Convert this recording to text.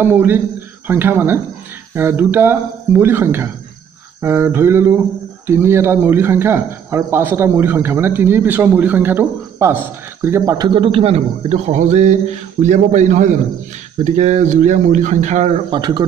মৌলিক সংখ্যা মানে দুটা মৌলিক সংখ্যা, ধৰি ল'লোঁ 3 এটা মৌলিক সংখ্যা আৰু 5 এটা মৌলিক সংখ্যা, মানে 3ৰ পিছৰ মৌলিক সংখ্যাটো 5। গতিকে পাৰ্থক্যটো কিমান হ'ব এইটো সহজেই উলিয়াব পাৰি, নহয় জানো? গতিকে যুৰীয়া মৌলিক সংখ্যাৰ পাৰ্থক্য।